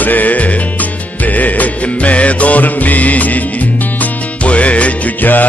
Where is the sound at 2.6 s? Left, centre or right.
Left.